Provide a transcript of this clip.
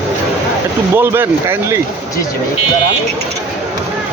একটু বলবেন কাইন্ডলি। জি জি ভাই, একটু দাঁড়ান।